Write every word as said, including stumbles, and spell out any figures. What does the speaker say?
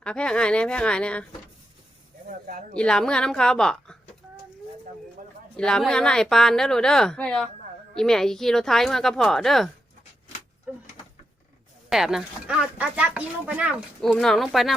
อ่ะแพงอายแน่แพงอายแน่อะ อีหลาเมื่อน้ำขาวบ่ อีหลาเมื่อน่ะไอ้ปานเด้อลูกเด้อ ไม่เหรอ อีแม่อีขี่รถไถเมื่อกระเพาะเด้อ แบบนะ เอาเอาจับอิงลงไปน้ำ อุ้มน้องลงไปน้ำ.